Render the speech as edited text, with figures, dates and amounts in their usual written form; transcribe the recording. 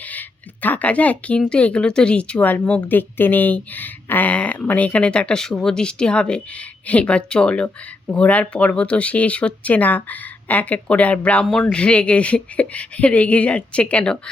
থাকা যায়? কিন্তু এগুলো তো রিচুয়াল, মুখ দেখতে নেই, মানে এখানে তো একটা শুভ দৃষ্টি হবে। এবার চলো, ঘোরার পর্ব তো শেষ হচ্ছে না, এক এক করে। আর ব্রাহ্মণ রেগে রেগে যাচ্ছে কেন?